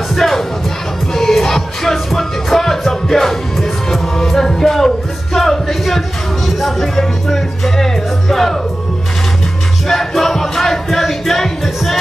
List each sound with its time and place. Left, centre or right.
0.1 s music: centre
9.8 s music: centre